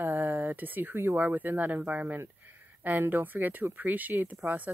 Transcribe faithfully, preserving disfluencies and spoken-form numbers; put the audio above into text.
uh, to see who you are within that environment. And don't forget to appreciate the process.